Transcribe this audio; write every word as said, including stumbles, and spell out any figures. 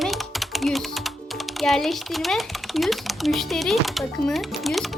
Yemek yüz. Yerleştirme yüz. Müşteri bakımı yüz.